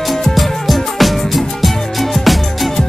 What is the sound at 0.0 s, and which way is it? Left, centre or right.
Music, centre.